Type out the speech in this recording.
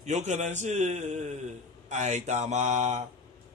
有可能是艾大妈。